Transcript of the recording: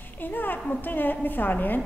هنا مطينا مثالين.